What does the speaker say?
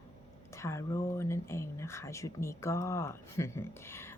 Tarot นั่นเองนะคะ ชุดนี้ก็